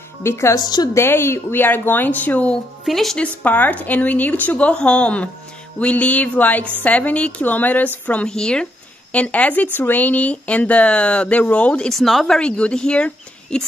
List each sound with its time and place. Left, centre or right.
0.2 s speech: left; by 2.6 s centre
2.9 s speech: centre
3.2 s speech: left
8.3 s speech: centre
11.9 s speech: centre
12.4 s speech: centre